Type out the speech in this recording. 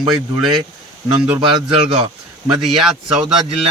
Dhule, Nandurbar, Jalgaon. म्हणजे या 14 जिल्ह्या.